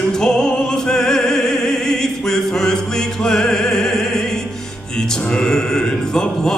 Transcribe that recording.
Simple faith with earthly clay, he turned the blind.